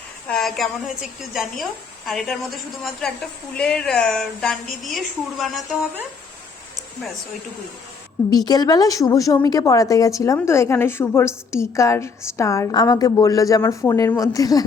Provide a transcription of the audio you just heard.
কেমন হয়েছে একটু জানিও। আর এটার মধ্যে শুধুমাত্র একটা ফুলের ডান্ডি দিয়ে সুর বানাতে হবে, ব্যাস ওইটুকুই। বিকেলবেলা শুভ সৌমিকে পড়াতে গেছিলাম, তো এখানে শুভর স্টিকার স্টার আমাকে বললো যে আমার ফোনের মধ্যে।